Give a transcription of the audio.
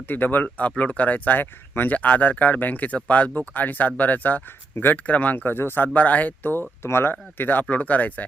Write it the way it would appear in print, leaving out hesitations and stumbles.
Double upload करायचा आहे. म्हणजे आधार कार्ड, बँकेचं पासबुक आणि सातबाऱ्याचा गट क्रमांक, जो सातबारा आहे तो तुम्हाला तिथं अपलोड करायचा आहे.